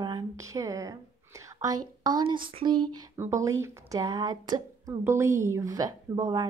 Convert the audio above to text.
که I honestly believe that، believe باور.